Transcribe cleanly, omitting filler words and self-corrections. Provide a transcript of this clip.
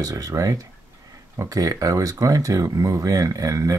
Scissors, right? Okay, I was going to move in and nip.